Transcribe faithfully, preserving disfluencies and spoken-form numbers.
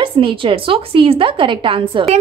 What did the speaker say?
Nature. So C is the correct answer.